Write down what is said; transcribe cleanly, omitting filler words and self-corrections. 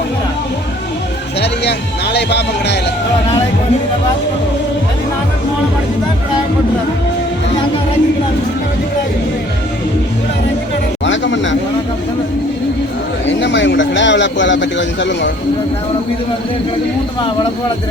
சரிங்க, நாளை பார்ப்போம் கிடாயில. நாளைக்கு வந்து இதை பார்த்துக்கொள்வோம். சரி, நாங்கள் மோளம் அடிச்சு தான் கிடாயம் போட்டுறோம். அங்கே இறக்கி கிடாய் சின்ன வச்சு கிடாய் கூட இறக்கி. வணக்கம் அண்ணா. வணக்கம், சொல்லு. என்னம்மா உங்களோட கிடா வளர்ப்புகளை பற்றி கொஞ்சம் சொல்லுங்க. இது வந்து எங்களுக்கு 3 மாத வளர்ப்பு வளர்த்துறேன்.